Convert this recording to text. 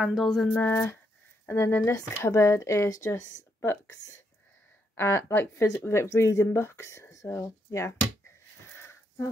Candles in there. And then in this cupboard is just books, like physical, like reading books. So yeah.